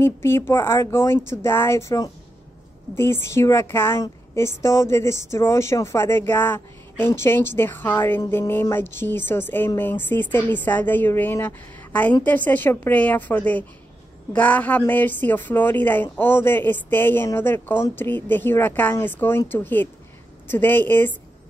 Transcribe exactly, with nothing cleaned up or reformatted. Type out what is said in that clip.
People are going to die from this hurricane. Stop the destruction, Father God, and change the heart in the name of Jesus. Amen. Sister Lizarda Urena, I intercession prayer for the God have mercy of Florida and other state and other country the hurricane is going to hit. Today is